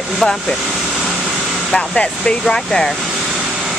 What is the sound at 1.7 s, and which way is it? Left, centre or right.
Speech, centre.